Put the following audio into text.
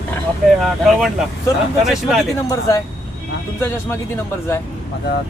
आपल्या कळवणला. सर, तुमचा चष्मा किती नंबरचा आहे? तुमचा चष्मा किती नंबरचा आहे? माझा.